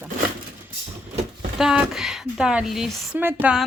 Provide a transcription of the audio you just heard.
Так, далі сметана.